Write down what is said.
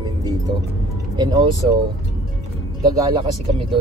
Dito. And also, gagala kasi kami doon.